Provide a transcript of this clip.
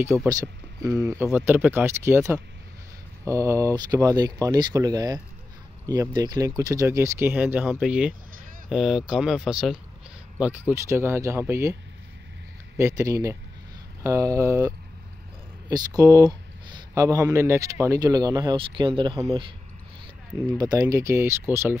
के ऊपर से वत्तर पे काश्त किया था, उसके बाद एक पानी इसको लगाया है। ये आप देख लें, कुछ जगह इसकी हैं जहाँ पे ये कम है फसल, बाकी कुछ जगह है जहाँ पे ये बेहतरीन है। इसको अब हमने नेक्स्ट पानी जो लगाना है उसके अंदर हम बताएंगे कि इसको सल्फर।